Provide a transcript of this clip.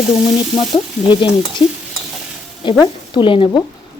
2 minute মতো ভেজে নিচ্ছি। এবার তুলে নেব।